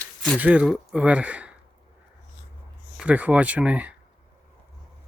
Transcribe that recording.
Інжир вверх прихвачений.